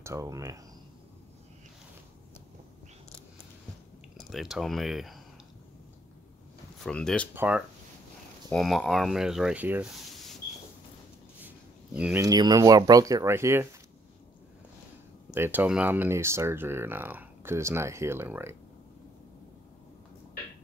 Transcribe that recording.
Told me. They told me from this part where my arm is right here. You remember where I broke it right here? They told me I'm gonna need surgery now because it's not healing right.